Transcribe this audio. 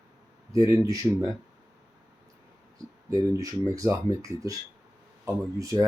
Derin düşünme. Derin düşünmek zahmetlidir. Ama güzel.